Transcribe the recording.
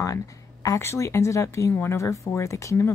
Actually ended up being 1/4 the Kingdom of